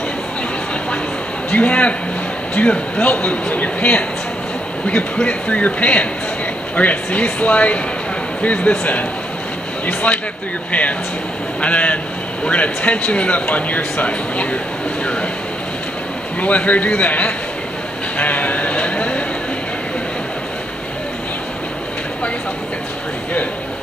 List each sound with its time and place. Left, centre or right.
1.5 s speech: left
16.3 s speech: left
18.1 s a sound: left